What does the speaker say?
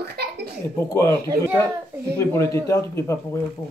Et pourquoi alors tu pries pour le tétard, tu pries pas pour.